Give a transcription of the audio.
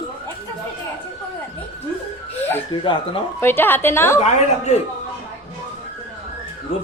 একটা ফেটে গেছে, কোনো নেই। একটু এটা হাতে নাও। ওইটা হাতে নাও। গায়ে লাগছে। পুরো।